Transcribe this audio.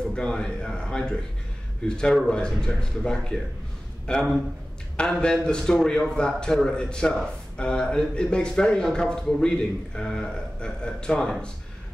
Guy, Heydrich, who's terrorizing Czechoslovakia. And then the story of that terror itself. And it makes very uncomfortable reading at times.